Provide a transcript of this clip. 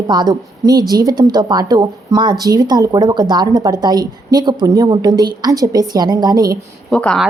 కాదు, నీ జీవితంతో పాటు మా జీవితాలు కూడా ఒక దారుణ పడతాయి, నీకు పుణ్యం ఉంటుంది అని చెప్పేసి అనగానే ఒక.